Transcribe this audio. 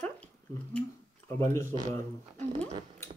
Aber nicht so gern.